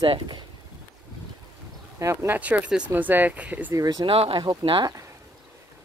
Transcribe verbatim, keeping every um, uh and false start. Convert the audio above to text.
Mosaic. Now, I'm not sure if this mosaic is the original. I hope not.